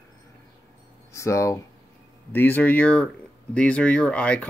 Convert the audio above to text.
So these are your icons.